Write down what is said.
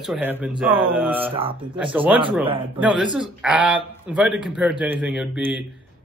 That's what happens at Oh, stop it. This at the is not a lunchroom. bad No, this is if I had to compare it to anything, it would be.